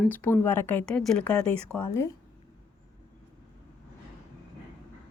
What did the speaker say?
1 spoon వరకు అయితే జీలకర్ర తీసుకోవాలి.